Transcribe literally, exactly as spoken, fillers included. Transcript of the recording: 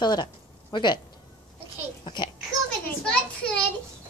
Fill it up. We're good. Okay. Okay. Cool, it's my turn.